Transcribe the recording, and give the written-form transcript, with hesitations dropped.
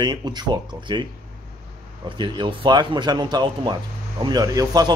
O desfoque, ok? Ok, ele faz, mas já não está automático. Ou melhor, ele faz.